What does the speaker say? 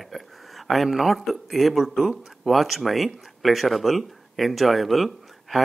I am not able to watch my pleasurable, enjoyable,